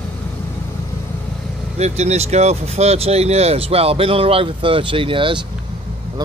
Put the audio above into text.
Lived in this girl for 13 years. Well, I've been on the road for 13 years. And I've